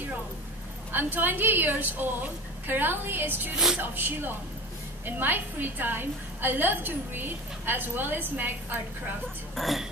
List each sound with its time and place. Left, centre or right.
0.9 s a woman's voice: right
9.6 s speech: centre